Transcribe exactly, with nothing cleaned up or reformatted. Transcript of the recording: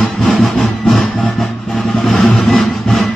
(no speech)